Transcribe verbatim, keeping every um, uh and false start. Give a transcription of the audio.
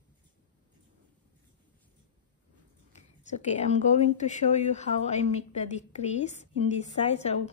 So, okay, I'm going to show you how I make the decrease in this side. So